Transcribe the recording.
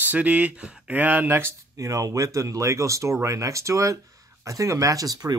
City and next, you know, with the Lego store right next to it, I think it matches pretty